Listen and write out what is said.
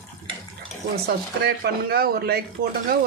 ஒரு சப்ஸ்கிரைப் பண்ணுங்கள், ஒரு லைக் போடுங்க.